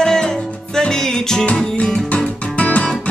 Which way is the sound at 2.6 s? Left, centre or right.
Left.